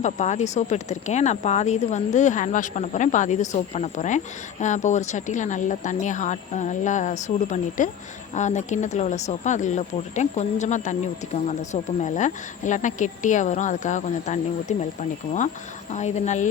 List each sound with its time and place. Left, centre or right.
0.0 s speech: left
15.9 s speech: left